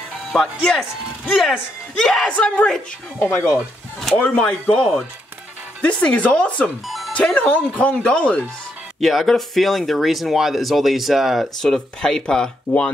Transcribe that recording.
But yes, yes, yes, I'm rich! Oh my god. Oh my god. This thing is awesome. 10 Hong Kong dollars. Yeah, I got a feeling the reason why there's all these sort of paper ones.